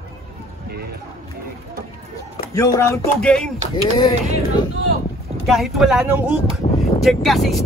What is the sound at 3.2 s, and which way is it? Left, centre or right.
Speech, centre.